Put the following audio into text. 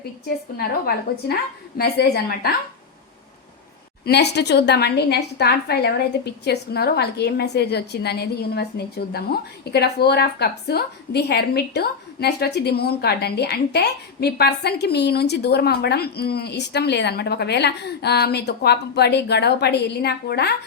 Pick చేసుకున్నారో వాళ్ళకి వచ్చిన మెసేజ్ అనమాట. నెక్స్ట్ చూద్దామండి. Next third file ఎవరైతే పిక్ చేసుకున్నారో వాళ్ళకి ఏం మెసేజ్ వచ్చింది అనేది యూనివర్స్ నుంచి చూద్దాము. ఇక్కడ 4 of cups, the hermit, next వచ్చి the moon card అండి. అంటే మీ పర్సన్కి మీ నుంచి దూరం అవ్వడం ఇష్టం లేదనమాట. ఒకవేళ మీతో కోపపడి గొడవపడి వెళ్ళినా కూడా.